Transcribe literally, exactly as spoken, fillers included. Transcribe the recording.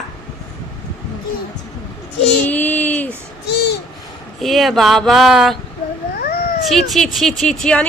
ইস, এ বাবা, ছি ছি ছি ছি ছি। অনেক।